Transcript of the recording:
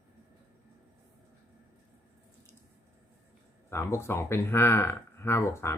3บวก2เป็น5 5บวก3